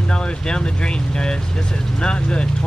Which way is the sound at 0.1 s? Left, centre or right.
Left.